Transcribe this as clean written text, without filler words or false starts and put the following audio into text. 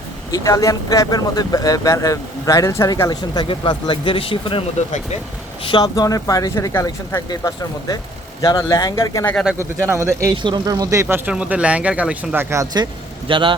Italian ক্র্যাপের মধ্যে bridal sari collection থাকবে, plus luxury শিফনের মধ্যেও থাকবে। সব ধরনের পার্টি শাড়ি কালেকশন থাকবে এই পাঁচটার মধ্যে। যারা লেহেঙ্গার কেনাকাটা করতে চান, আমাদের এই শোরুমটার মধ্যে এই পাঁচটার মধ্যে লেহেঙ্গার কালেকশন রাখা আছে। যারা